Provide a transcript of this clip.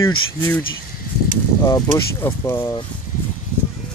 Huge, huge bush of.